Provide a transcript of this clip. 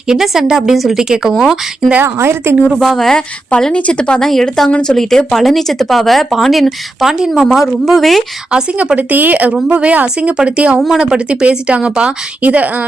என்ன சண்டை அப்படின்னு சொல்லிட்டு கேட்கவும், இந்த 1100 ரூபாவை பழனி சித்தப்பா தான் எடுத்தாங்கன்னு சொல்லிட்டு பழனி சித்தப்பாவை பாண்டியன் மாமா ரொம்பவே அசிங்கப்படுத்தி அவமானப்படுத்தி பேசிட்டாங்கப்பா. இதை